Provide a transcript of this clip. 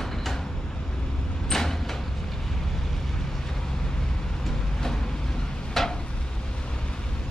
(no speech)